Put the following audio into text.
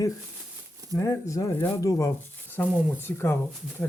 Них не заглядував. Самому цікаво.